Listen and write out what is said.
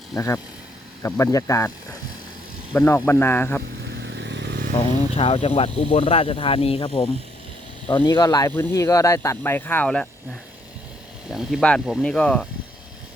นะครับ กับบรรยากาศ บ้านนอกบ้านนาครับ ของชาวจังหวัดอุบลราชธานีครับผม ตอนนี้ก็หลายพื้นที่ก็ได้ตัดใบข้าวแล้วนะ อย่างที่บ้านผมนี่ก็